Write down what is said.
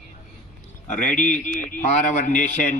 Ready for our nation.